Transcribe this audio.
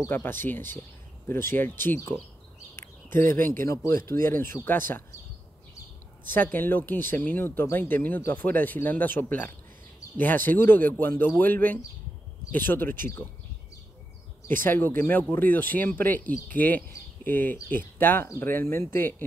Poca paciencia. Pero si al chico ustedes ven que no puede estudiar en su casa, sáquenlo 15 minutos, 20 minutos afuera, decirle anda a soplar. Les aseguro que cuando vuelven es otro chico. Es algo que me ha ocurrido siempre y que está realmente.